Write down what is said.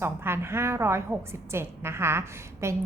2567 นะคะ เป็น